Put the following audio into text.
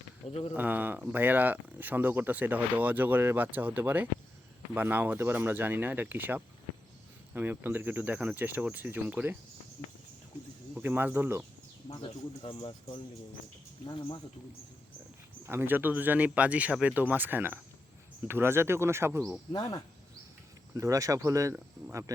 ভাইয়ারা সন্দেহ করতেছে এটা হয়তো অজগরের বাচ্চা হতে পারে বা নাও হতে পারে, আমরা জানি না এটা কী সাপ। আমি আপনাদেরকে একটু দেখানোর চেষ্টা করছি জুম করে। ওকে মাছ ধরলো? আমি যতদূর জানি পাজি সাপে তো মাছ খায় না, ধুরা জাতীয় কোনো সাপ হইব? না না, ধুরা সাপ হলে আপনি।